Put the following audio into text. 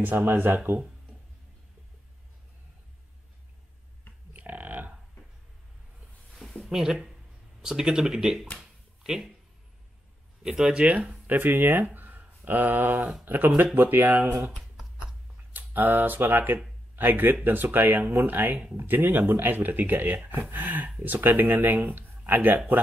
Sama Zaku. Ya. Mirip, sedikit lebih gede. Oke, itu aja reviewnya. Recommended buat yang suka rakit high grade dan suka yang Moon Eye. Jadi nggak Moon Eye sudah tiga ya. Suka dengan yang agak kurang.